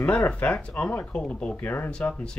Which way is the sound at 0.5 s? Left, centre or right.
Centre.